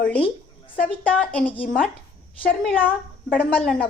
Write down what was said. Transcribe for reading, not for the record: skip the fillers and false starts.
ಹೊಳ್ಳಿ, ಸವಿತಾ ಎನಗಿಮಠ್, ಶರ್ಮಿಳಾ ಬಡಮಲ್ಲನ.